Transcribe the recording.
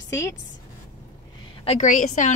Seats, a great sound.